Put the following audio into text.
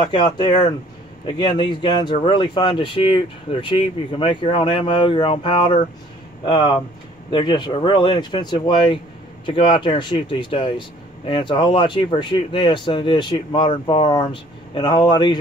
Luck out there. And again, these guns are really fun to shoot. They're cheap. You can make your own ammo, your own powder. They're just a real inexpensive way to go out there and shoot these days. And it's a whole lot cheaper shooting this than it is shooting modern firearms, and a whole lot easier.